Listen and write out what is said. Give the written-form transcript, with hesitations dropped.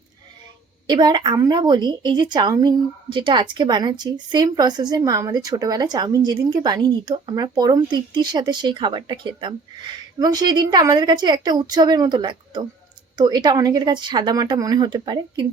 এবার আমরা বলি, এই যে চাউমিন যেটা আজকে বানাচ্ছি, সেম প্রসেসে মা আমাদের ছোটোবেলায় চাউমিন যেদিনকে বানিয়ে দিত, আমরা পরম তৃপ্তির সাথে সেই খাবারটা খেতাম এবং সেই দিনটা আমাদের কাছে একটা উৎসবের মতো লাগতো। তো এটা অনেকের কাছে সাদামাটা মনে হতে পারে, কিন্তু।